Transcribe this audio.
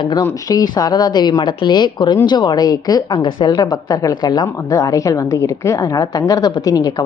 தங்கணும். ஸ்ரீ சாரதாதேவி மடத்திலே குறைஞ்ச வாடகைக்கு அங்கே செல்கிற பக்தர்களுக்கெல்லாம் வந்து அறைகள் வந்து இருக்குது. அதனால் தங்குறதை பற்றி நீங்கள்